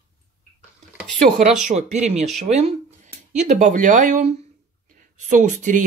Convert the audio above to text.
Все хорошо перемешиваем и добавляю соус терияки.